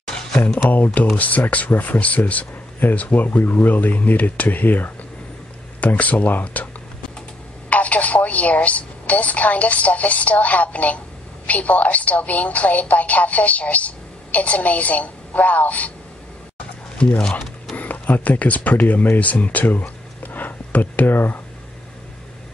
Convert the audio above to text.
And all those sex references is what we really needed to hear. Thanks a lot. After 4 years, this kind of stuff is still happening. People are still being played by catfishers. It's amazing, Ralph. Yeah, I think it's pretty amazing too. But there